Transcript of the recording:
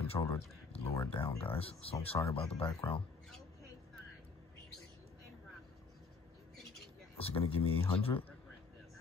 Controller lower down, guys. So I'm sorry about the background. It's gonna give me 100.